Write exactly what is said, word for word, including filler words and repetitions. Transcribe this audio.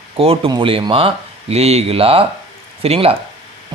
Court மூலியமாக லீகலாக, சரிங்களா?